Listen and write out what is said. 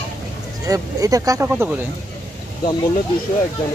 এটা কাঁকড়া কত করে? দাম বললে 200, একদম।